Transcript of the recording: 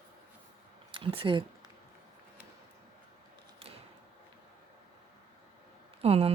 Це вона.